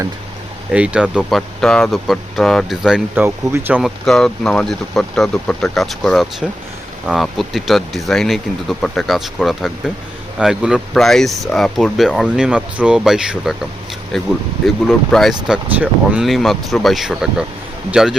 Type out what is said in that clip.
এইটা দোপাট্টা, দোপাট্টা ডিজাইনটাও খুবই চমৎকার, নামাজি দোপাট্টা, দোপাট্টা কাজ করা আছে। প্রতিটা ডিজাইনে কিন্তু দোপাট্টা কাজ করা থাকবে। এগুলোর প্রাইস পড়বে অনলি মাত্র 2200 টাকা। এগুলোর প্রাইস থাকছে অনলি মাত্র 2200 টাকা। যার।